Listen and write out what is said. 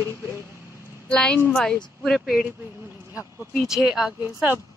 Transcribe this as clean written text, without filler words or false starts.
ही पेड़ है, line wise पूरे पेड़ ही पेड़ मिलेंगे आपको, पीछे आगे सब।